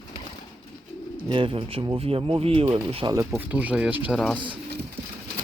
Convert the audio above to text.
Nie wiem, czy mówiłem, mówiłem już, ale powtórzę jeszcze raz.